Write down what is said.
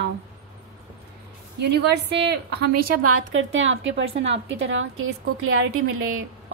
Universe से हमेशा बात करते हैं आपके पर्सन आपकी तरह कि इसको क्लैरिटी मिले।